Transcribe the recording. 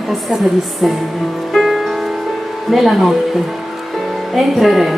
Cascata di stelle. Nella notte entreremo.